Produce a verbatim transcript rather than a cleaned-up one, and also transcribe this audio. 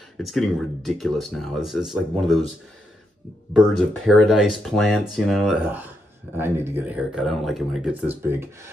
It's getting ridiculous now. It's, it's like one of those birds of paradise plants, you know. Ugh, I need to get a haircut. I don't like it when it gets this big.